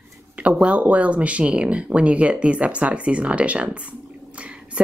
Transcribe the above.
A well-oiled machine when you get these episodic season auditions.